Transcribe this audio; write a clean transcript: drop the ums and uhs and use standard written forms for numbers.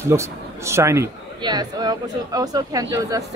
Looks shiny. Yes, we also can do the